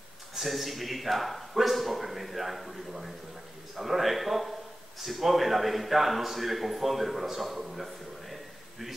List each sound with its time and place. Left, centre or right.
0.3 s a man's voice: centre